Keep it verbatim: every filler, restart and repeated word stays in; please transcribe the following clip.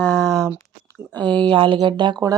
ఈ ఆలుగడ్డ కూడా.